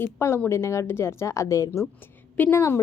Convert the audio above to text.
ഇപ്പോഴുള്ള മുടിനെക്കാട്ടും ചേർച്ച അതായിരുന്നു. പിന്നെ നമ്മൾ.